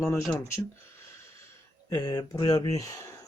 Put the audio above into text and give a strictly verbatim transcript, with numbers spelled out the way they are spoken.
Kullanacağım için e, buraya bir.